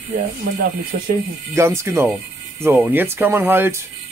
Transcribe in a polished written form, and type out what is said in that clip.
Ja, man darf nichts verschenken. Ganz genau. So, und jetzt kann man halt.